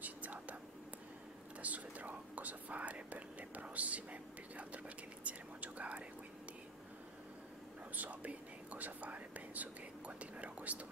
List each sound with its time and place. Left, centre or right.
0.0 s whispering: right
1.6 s whispering: right
7.9 s whispering: right